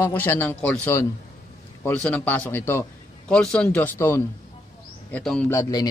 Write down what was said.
Ko siya ng Colson. Colson ang pasok nito. Colson Jostone. Itong bloodline.